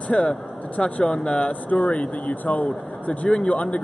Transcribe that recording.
To touch on a story that you told. So during your undergrad.